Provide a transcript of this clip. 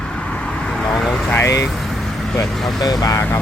น้องเขาใช้ เปิดเคาน์เตอร์บาร์ครับ